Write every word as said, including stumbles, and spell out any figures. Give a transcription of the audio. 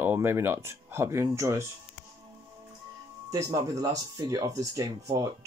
Or maybe not. Hope you enjoy it. This might be the last video of this game for.